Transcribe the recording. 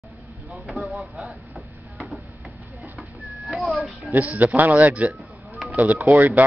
This is the final exit of the Quarry Bar.